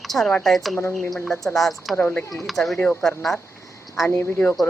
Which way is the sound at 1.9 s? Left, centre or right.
Centre.